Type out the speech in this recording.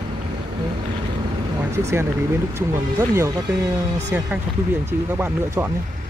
Đấy. Ngoài chiếc xe này thì bên Đức Trung còn rất nhiều các cái xe khác cho quý vị anh chị các bạn lựa chọn nhé.